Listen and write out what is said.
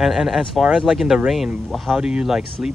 And as far as like in the rain, how do you like sleep?